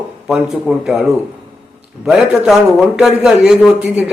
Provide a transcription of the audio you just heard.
పంచుకుంటాడు. బయట తాను ఒంటరిగా ఏదో తిని.